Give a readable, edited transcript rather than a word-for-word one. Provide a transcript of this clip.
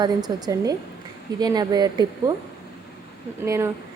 సాధించవచ్చండి. ఇదే నా టిప్పు. నేను.